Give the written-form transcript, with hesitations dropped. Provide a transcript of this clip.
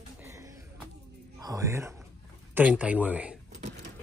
A ver, 39.